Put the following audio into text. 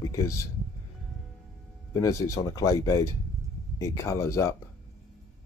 Because as it's on a clay bed, it colours up.